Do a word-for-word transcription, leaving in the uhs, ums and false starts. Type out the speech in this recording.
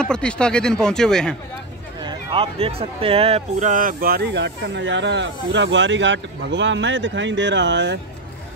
प्रतिष्ठा के दिन पहुंचे हुए हैं। आप देख सकते हैं पूरा ग्वारी घाट का नज़ारा, पूरा ग्वारी घाट भगवामय दिखाई दे रहा है।